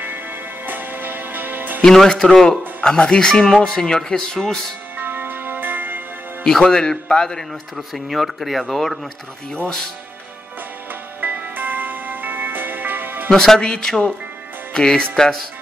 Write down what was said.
Y nuestro amadísimo Señor Jesús, Hijo del Padre, nuestro Señor Creador, nuestro Dios, nos ha dicho que estas